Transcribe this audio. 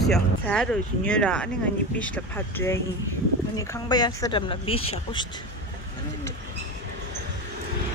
ཟ་རོ་ཞིག་ཉོས་ར། ཨ་ནི་ང་གཉིས་བིཆ་ལ་ཕར་འགྲོ་ཡ་ཡིན། ང་གཉིས་ཁང་པ་གཡར་ས་འགྲམ་ལ་བིཆ་ཡག་པོ་ཞིག་